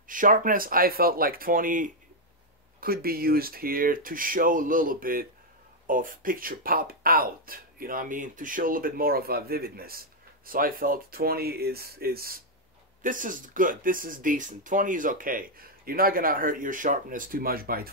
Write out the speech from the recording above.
Sharpness, I felt like 20 could be used here to show a little bit of picture pop out, you know what I mean? To show a little bit more of a vividness. So I felt 20 is this is good. This is decent. 20 is okay. You're not gonna hurt your sharpness too much by